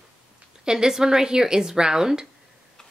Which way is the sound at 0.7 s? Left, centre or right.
Centre.